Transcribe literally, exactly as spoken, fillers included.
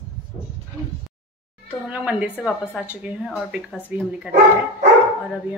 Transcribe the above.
तो हम लोग मंदिर से वापस आ चुके हैं और ब्रेकफास्ट भी हमने कर लिया है। और अभी।